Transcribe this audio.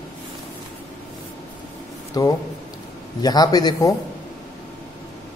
तो यहाँ पे देखो।